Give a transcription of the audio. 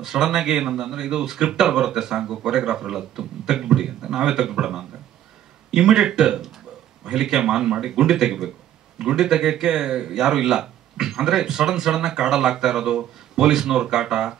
Sudden ಆಗಿ ಏನಂತಂದ್ರೆ, ಇದು ಸ್ಕ್ರಿಪ್ಟಲ್ಲಿ ಬರುತ್ತೆ ಸಾಂಗು, ಕೊರಿಯೋಗ್ರಾಫರ್ ಎಲ್ಲ ತೆಗ್ದ್ಬಿಡಿ ಅಂತ, ನಾವೇ ತೆಗ್ದ್ಬಿಡೋಣ ಅಂತ ಇಮಿಡಿಯೇಟ್ ಹೆಲಿಕ್ಯಾಮ್ ಆನ್ ಮಾಡಿ ಗುಂಡಿ ತೆಗಿಬೇಕು. ಗುಂಡಿ ತೆಗಿಯೋಕ್ಕೆ ಯಾರು ಇಲ್ಲ. ಅಂದ್ರೆ ಸಡನ್ ಸಡನ್ ಆಗಿ ಕಾಡಲ್ಲಿ ಆಗ್ತಾ ಇರೋದು, ಪೊಲೀಸ್ನವ್ರ ಕಾಟ.